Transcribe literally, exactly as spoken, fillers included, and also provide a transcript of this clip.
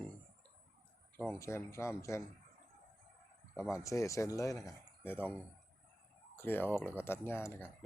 สองเซนสามเซน ประมาณสี่เซนเลยนะครับเดี๋ยวต้อง เคลียร์ออกแล้วก็ตัดหญ้านะครับ.